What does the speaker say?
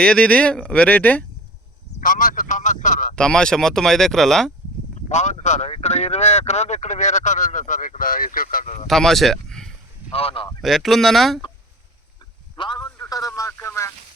ఏది ఇది వెరైటీ? తమాషా తమాషా సార్. తమాషా. మొత్తం 5 ఎకరాలా? అవును సార్, ఇక్కడ 20 ఎకరాలు, ఇక్కడ వేరే కాడ ఉంది సార్, ఇక్కడ ఇసుక కాడ. తమాషా. అవును. ఎట్లుందన్నా? బాగుంది సార్ మాకేమే.